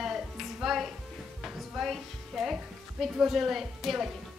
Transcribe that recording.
Z vajíček vytvořili ty lidi.